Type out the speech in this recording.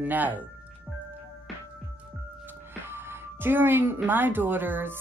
No. During my daughter's